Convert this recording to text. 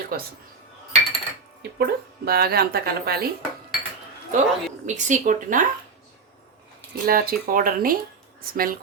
కోసం ఇప్పుడు బాగా అంతా కలపాలి. మిక్సీ కొట్టిన ఇలాచీ పౌడర్ని స్మెల్.